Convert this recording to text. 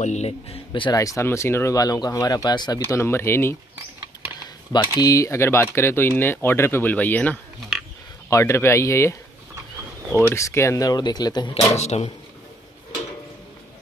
ले। वैसे राजस्थान मशीनरी वालों का हमारे पास अभी तो नंबर है नहीं। बाकी अगर बात करें तो इनने ऑर्डर पे बुलवाई है ना, ऑर्डर पे आई है ये। और इसके अंदर और देख लेते हैं क्या सिस्टम है।